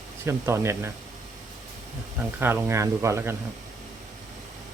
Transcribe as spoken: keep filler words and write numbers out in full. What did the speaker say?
เชื่อมต่อเน็ตนะ ตั้งค่าโรงงานดูก่อนแล้วกันครับ